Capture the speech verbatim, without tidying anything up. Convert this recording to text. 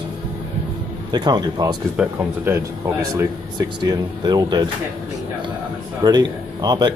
They can't go past because Betcoms are dead, obviously. sixty and they're all dead. Ready? Our Bet.